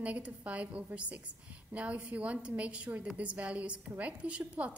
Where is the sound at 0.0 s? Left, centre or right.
Centre.